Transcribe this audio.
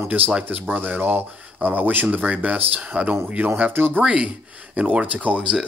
Dislike this brother at all. I wish him the very best. You don't have to agree in order to coexist.